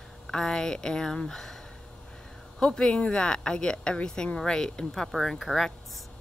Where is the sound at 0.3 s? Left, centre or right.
Centre.